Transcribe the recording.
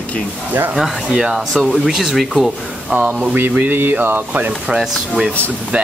King. Yeah. Yeah, so which is really cool. We really are quite impressed with that.